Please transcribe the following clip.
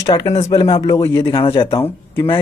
start करने से पहले मैं आप लोगों को ये दिखाना चाहता हूँ कि मैं